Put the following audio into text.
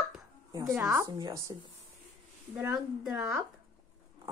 Já si myslím, že asi... Drop, drop.